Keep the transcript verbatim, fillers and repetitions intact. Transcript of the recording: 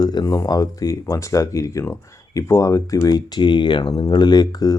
എന്നും ആ വ്യക്തി മനസ്സിലാക്കിയിരിക്കുന്നു. ഇപ്പോൾ ആ വ്യക്തി വെയിറ്റ് ചെയ്യുകയാണ് നിങ്ങളിലേക്ക്.